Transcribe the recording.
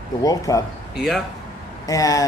The World Cup. Yeah. And.